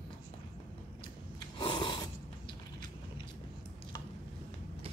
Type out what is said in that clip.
(no speech)